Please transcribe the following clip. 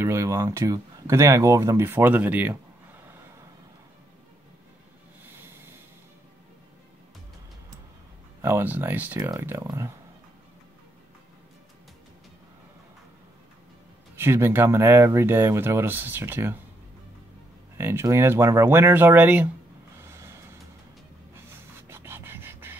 Really long too. Good thing I go over them before the video. That one's nice too. I like that one. She's been coming every day with her little sister too. Angelina's one of our winners already.